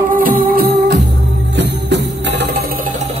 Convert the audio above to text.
(no speech)